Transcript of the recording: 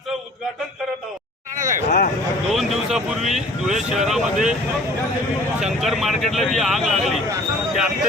उद्घाटन करत आहोत. 2 दिवसापूर्वी धुळे शहरामध्ये शंकर मार्केटला जी आग लागली, ती अत्यंत